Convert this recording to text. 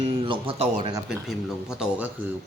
หลวงพ่อโตนะครับ เป็นพิมพ์หลวงพ่อโตก็คือ